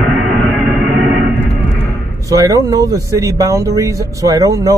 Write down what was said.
So I don't know the city boundaries, so I don't know